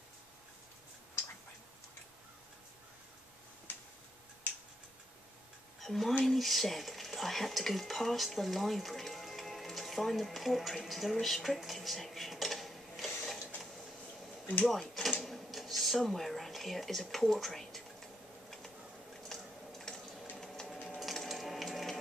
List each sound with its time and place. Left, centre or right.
5.8 s speech: centre
6.2 s dishes: centre
14.7 s speech: centre
15.2 s whispering: centre
19.2 s a sound: centre